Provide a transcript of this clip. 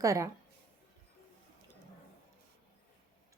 करा.